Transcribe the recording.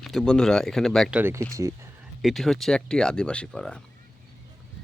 তো বন্ধুরা, এখানে বাইকটা রেখেছি। এটি হচ্ছে একটি আদিবাসী পাড়া।